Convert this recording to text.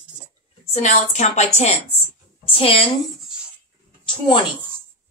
So now let's count by tens. 10, 20.